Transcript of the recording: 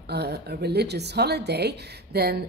A religious holiday, then